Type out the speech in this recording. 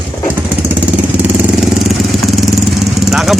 Lakad.